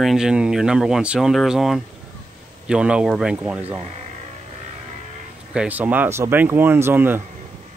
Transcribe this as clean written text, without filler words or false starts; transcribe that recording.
Engine, your number one cylinder is on, you'll know where bank one is on. Okay, so bank one's on the